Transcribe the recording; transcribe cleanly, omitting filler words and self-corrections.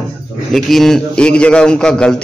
लेकिन एक जगह उनका गलती।